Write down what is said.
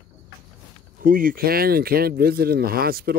Who you can and can't visit in the hospital.